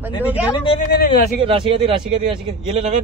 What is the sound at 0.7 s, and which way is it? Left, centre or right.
Speech, left.